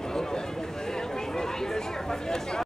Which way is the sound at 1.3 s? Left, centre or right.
Centre.